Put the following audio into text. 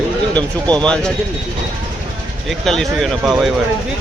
એકદમ સૂકો માલ છે. 41 રૂપિયાનો ભાવ આવ્યો.